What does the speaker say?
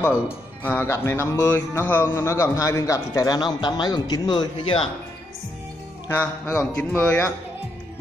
Bự, gạch này 50, nó hơn, nó gần hai viên gạch thì chạy ra nó không tám mấy, gần 90, thấy chưa ha, nó gần 90 á.